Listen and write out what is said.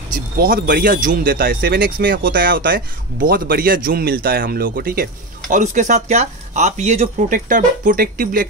बहुत बढ़िया जूम देता है। 7x में होता है बहुत बढ़िया जूम मिलता है हम लोगों को, ठीक है। और उसके साथ क्या आप ये जो प्रोटेक्टिव।